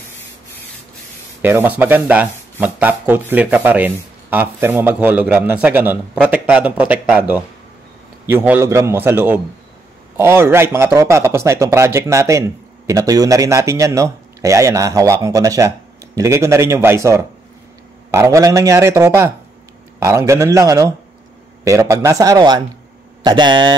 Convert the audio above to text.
Pero mas maganda, mag top coat clear ka pa rin after mo mag-hologram nang sa ganun, protektadong protektado yung hologram mo sa loob. Alright mga tropa, tapos na itong project natin. Pinatuyo na rin natin yan, no? Kaya ayan, nahahawakan ko na siya. Nilagay ko na rin yung visor. Parang walang nangyari, tropa. Parang ganun lang, ano? Pero pag nasa arawan, tada!